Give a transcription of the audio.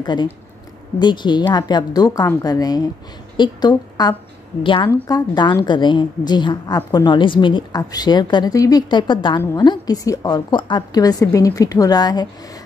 करें। देखिए यहाँ पे आप दो काम कर रहे हैं। एक तो आप ज्ञान का दान कर रहे हैं, जी हाँ, आपको नॉलेज मिली, आप शेयर कर रहे हैं, तो ये भी एक टाइप का दान हुआ ना, किसी और को आपकी वजह से बेनिफिट हो रहा है।